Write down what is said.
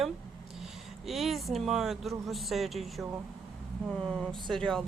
І знімаю другу серію серіалу.